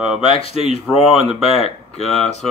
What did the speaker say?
Backstage brawl in the back. So.